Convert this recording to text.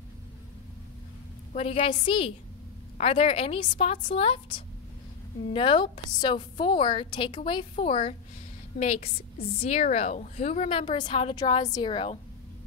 What do you guys see? Are there any spots left? Nope. So 4, take away 4, makes 0. Who remembers how to draw a 0?